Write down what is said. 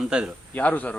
ಅಂತ ಇದ್ರು. ಯಾರು ಸರ್?